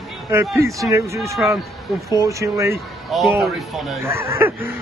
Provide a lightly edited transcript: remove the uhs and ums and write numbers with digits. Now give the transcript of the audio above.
Pete's an Ipswich fan, unfortunately. Oh, very funny.